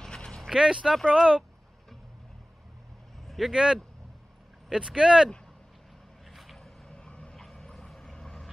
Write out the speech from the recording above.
Okay, stop rope. You're good. It's good.